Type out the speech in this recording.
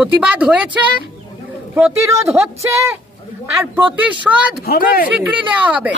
প্রতিবাদ হয়েছে, প্রতিরোধ হচ্ছে, আর প্রতিশোধ খুব শীঘ্রই নেওয়া হবে।